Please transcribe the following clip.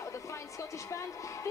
With a fine Scottish band.